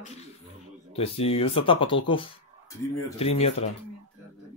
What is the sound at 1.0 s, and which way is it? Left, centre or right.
Speech, centre.